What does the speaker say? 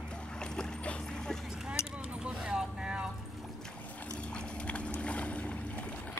Seems like she's kind of on the lookout now.